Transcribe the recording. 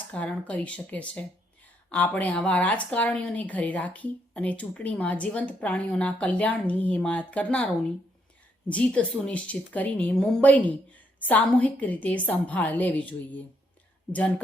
રાજકારણ કરી શકે છે. આપણે આવા રાજકારણીઓને ઘરે રાખી અને ચૂંટણીમાં જીવંત પ્રાણીઓના કલ્યાણની હિમાયત કરનારોની જીત સુનિશ્ચિત કરીને મુંબઈની સામૂહિક રીતે સંભાળ લેવી જોઈએ. જન.